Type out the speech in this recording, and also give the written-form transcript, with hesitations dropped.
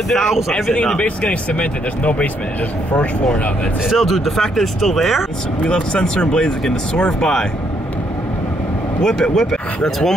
Thousands. Everything in the basement is getting cemented. There's no basement. It's just first floor and up. That's it. Still, dude, the fact that it's still there. We left Sensor and Blaziken to swerve by. Whip it, whip it. That's one.